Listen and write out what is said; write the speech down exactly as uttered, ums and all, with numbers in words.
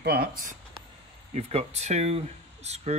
But you've got two screws.